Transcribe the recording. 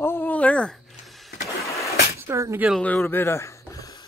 Oh, they're starting to get a little bit of